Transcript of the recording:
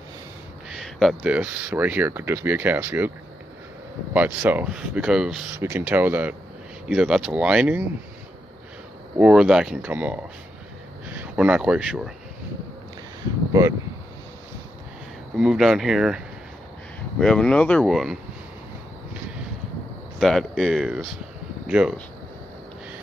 That this right here could just be a casket by itself, because we can tell that either that's a lining or that can come off. We're not quite sure. But we move down here, we have another one that is Joe's.